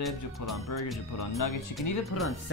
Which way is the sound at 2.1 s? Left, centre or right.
Left.